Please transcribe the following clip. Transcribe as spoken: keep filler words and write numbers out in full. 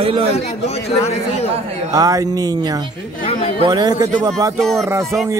Ay, niña. Por eso es que tu papá tuvo razón. Y